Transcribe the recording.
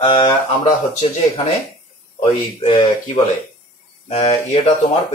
আমরা হচ্ছে যে এখানে ওই কি বলে ইয়েটা তোমার।